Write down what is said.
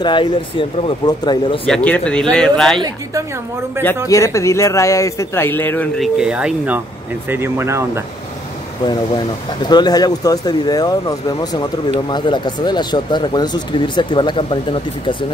Tráiler siempre, porque puros traileros se Ya quiere pedirle ray. Enriquito, mi amor, un besote. Ya quiere pedirle ray a este trailero, Enrique. Ay, no, en serio, en buena onda. Bueno. Espero les haya gustado este video. Nos vemos en otro video más de la Casa de las Shotas. Recuerden suscribirse, activar la campanita de notificaciones.